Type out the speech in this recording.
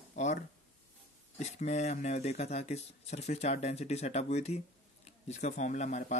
और इसमें हमने देखा था कि surface charge density setup हुई थी, जिसका फॉर्मूला हमारे पास।